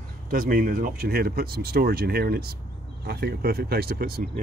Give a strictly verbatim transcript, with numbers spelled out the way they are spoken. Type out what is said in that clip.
Does mean there's an option here to put some storage in here, and it's, I think, a perfect place to put some.